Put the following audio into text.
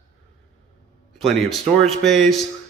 Plenty of storage space.